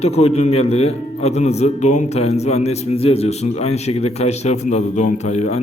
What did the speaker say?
Koyduğum yerlere adınızı, doğum tarihinizi ve anne isminizi yazıyorsunuz. Aynı şekilde karşı tarafın da adı, doğum tarihi ve anne